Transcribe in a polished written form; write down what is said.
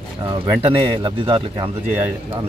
వెంటనే లబ్ధిదారులకి.